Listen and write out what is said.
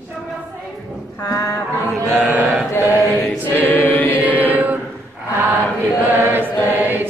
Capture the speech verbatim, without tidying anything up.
Happy birthday to you. Happy birthday.